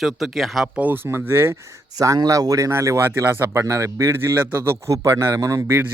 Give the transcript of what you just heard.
होतं की हा पाऊस म्हणजे चांगला ओढे नाले वाहतील असा पडणार आहे. बीड जिल्ह्यात तर तो खूप पडणार आहे, म्हणून बीड.